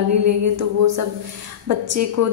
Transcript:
ही लेंगे, तो वो सब बच्चे को।